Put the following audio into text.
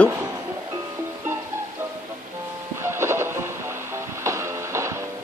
Nope.